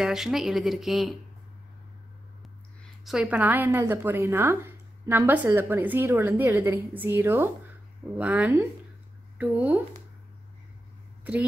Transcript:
டைரக்ஷனில் எழுதியிருக்கேன். ஸோ இப்போ நான் என்ன எழுத போகிறேன்னா நம்பர்ஸ் எழுத போகிறேன். 0லேருந்து எழுதுறேன். 0 1 2 3.